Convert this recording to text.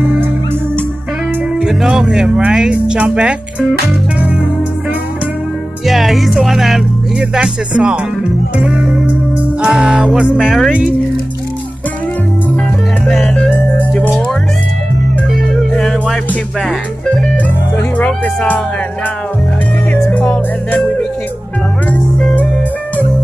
You know him, right? John Beck? Yeah, he's the one that's his song. Was married and then divorced, and the wife came back. So he wrote the song, and now I think it's called And Then We Became Lovers.